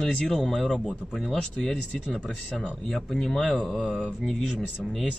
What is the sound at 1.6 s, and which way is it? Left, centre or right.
Speech, centre.